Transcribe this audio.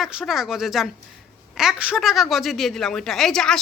100 টাকা গজে যান, 100 টাকা গজে দিয়ে দিলাম ওইটা। এই যে।